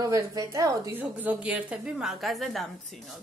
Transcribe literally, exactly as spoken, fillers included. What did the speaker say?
რო ვერ ვეტეოდი, ზოგ ზოგიერთები მაგაზე დამცინო.